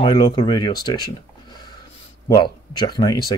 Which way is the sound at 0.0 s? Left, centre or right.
Centre.